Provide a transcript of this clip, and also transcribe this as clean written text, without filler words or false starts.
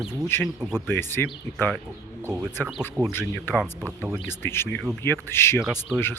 Влучень в Одесі та околицях, пошкоджені транспортно-логістичний об'єкт, ще раз той же.